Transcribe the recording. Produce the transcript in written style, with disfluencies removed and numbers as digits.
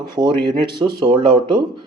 4 units sold out.